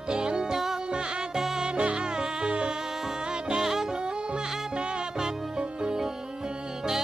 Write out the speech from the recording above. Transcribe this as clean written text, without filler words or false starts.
Em chong mă tơ na, ta glung mă tơ băt, tơ